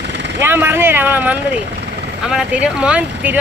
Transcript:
ഞാൻ പറഞ്ഞുതരാം. നമ്മളെ മന്ത്രി, നമ്മളെ മോൻ.